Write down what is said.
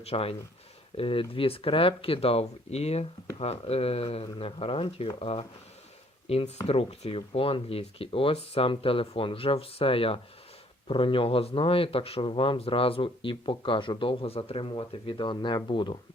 Звичайні. Дві скрепки дав і не гарантію, а інструкцію по-англійськи. Ось сам телефон. Вже все я про нього знаю, так що вам зразу і покажу. Довго затримувати відео не буду.